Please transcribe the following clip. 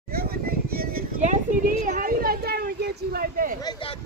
Yes, he did. How you let Darren get you like that?